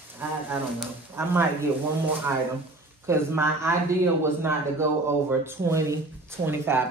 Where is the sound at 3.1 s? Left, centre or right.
Centre.